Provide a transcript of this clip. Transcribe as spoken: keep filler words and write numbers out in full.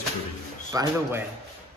By the way,